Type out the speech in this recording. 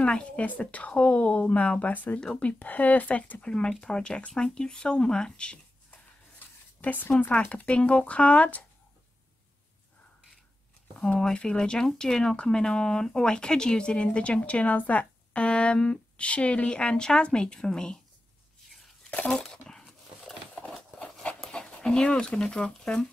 Like this at all, Melba, so it'll be perfect to put in my projects. Thank you so much. This one's like a bingo card. Oh, I feel a junk journal coming on. Oh, I could use it in the junk journals that Shirley and Chaz made for me. Oh, I knew I was going to drop them.